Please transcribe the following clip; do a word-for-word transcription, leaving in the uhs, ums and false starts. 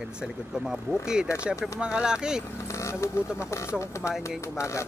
Sa likod ko mga bukid. At syempre po mga kalaki, nagugutom ako, gusto kong kumain ngayong umaga.